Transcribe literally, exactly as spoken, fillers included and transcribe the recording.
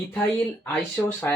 Methyl আইসো।